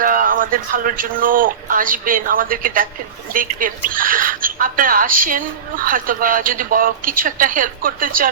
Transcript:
আমাদের ভালোর জন্য আসবেন, আমাদেরকে দেখবেন। আপনারা আসেন, হয়তোবা যদি কিছু একটা হেল্প করতে চান।